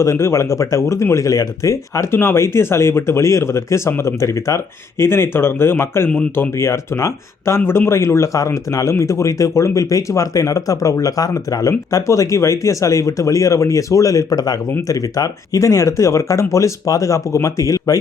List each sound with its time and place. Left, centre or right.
0.0 s speech: left